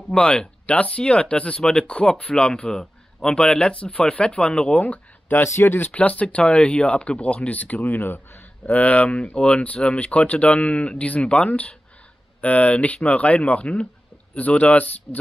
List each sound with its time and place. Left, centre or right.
0.1 s speech: centre
5.5 s speech: left
5.8 s speech: left
8.7 s speech: left